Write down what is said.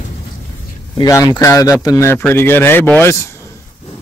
We got them crowded up in there pretty good. Hey, boys.